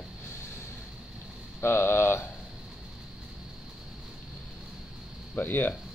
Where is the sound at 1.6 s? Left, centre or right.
Left.